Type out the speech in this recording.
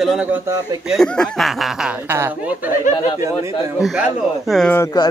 Barcelona cuando estaba pequeño. Ahí está la foto, ahí está la foto, Carlos.